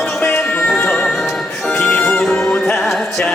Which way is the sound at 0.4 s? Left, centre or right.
Left.